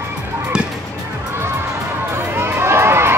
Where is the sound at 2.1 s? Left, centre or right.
Right.